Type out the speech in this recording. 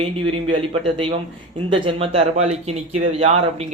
வேண்டி விரும்பி வழிபட்ட தெய்வம் இந்த ஜென்மத்தை அருள்பாலிக்கு நிற்கிறது யார் அப்படிங்கிற.